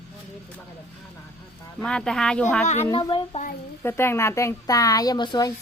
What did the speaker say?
มาแต่หาอยู่หากิน เราไม่ไป ก็แต่งหน้าแต่งตาอย่ามาสวย